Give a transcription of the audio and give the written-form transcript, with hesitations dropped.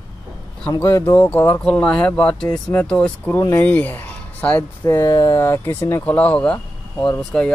हमको ये दो कवर खोलना है, बट इसमें तो स्क्रू नहीं है, शायद किसी ने खोला होगा और उसका।